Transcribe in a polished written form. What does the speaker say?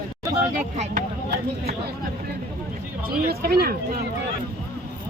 চিংড়ি মাছ খাবি না?